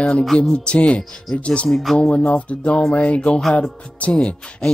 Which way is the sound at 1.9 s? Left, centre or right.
Left.